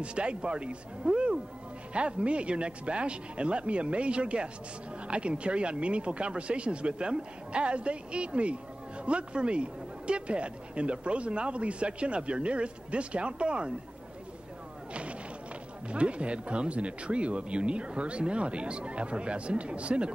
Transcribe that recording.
Stag parties. Woo! Have me at your next bash and let me amaze your guests. I can carry on meaningful conversations with them as they eat me. Look for me, Diphead, in the frozen novelty section of your nearest discount barn. Diphead comes in a trio of unique personalities: effervescent, cynical,